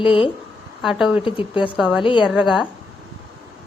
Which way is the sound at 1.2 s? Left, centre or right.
Left.